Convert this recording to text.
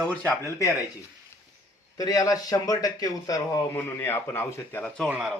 वर्षी आपल्याला पेरायची, तर याला 100% उतार व्हावा म्हणून हे आपण औषध त्याला चोळणार आहोत.